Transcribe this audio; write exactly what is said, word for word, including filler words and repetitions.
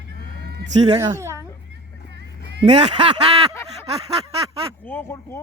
สีเหลืองอ่ะ เหลือง เนี่ย ครูคุณครู